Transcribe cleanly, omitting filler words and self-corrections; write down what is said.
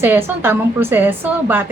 Proseso, ang tamang proseso.